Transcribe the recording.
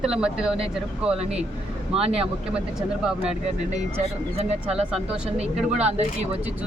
మధ్యలోనే జరుపుకోవాలని మాన్య ముఖ్యమంత్రి చంద్రబాబు నాయుడు గారు నిర్ణయించారు. నిజంగా చాలా సంతోషంగా ఇక్కడ కూడా అందరికీ వచ్చి.